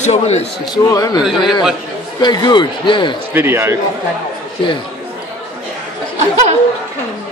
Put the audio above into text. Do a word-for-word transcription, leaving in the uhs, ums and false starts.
Job, isn't it? It's all right, isn't it? Yeah. Very good, yeah. It's video. Yeah.